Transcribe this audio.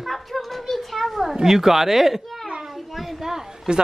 Popcorn movie tower. You got it? Yeah. He wanted that. Is that